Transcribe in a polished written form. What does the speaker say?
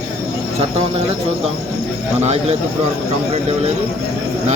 చట్టం ఉంది కదా, చూద్దాం. మా నాయకులు అయితే ఇప్పుడు వరకు కంప్లైంట్ ఇవ్వలేదు.